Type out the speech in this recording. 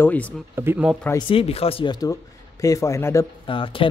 It's a bit more pricey because you have to pay for another can.